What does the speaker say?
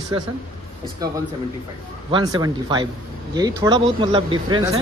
इसका सर? इसका 175। 175, यही थोड़ा बहुत मतलब डिफरेंस है।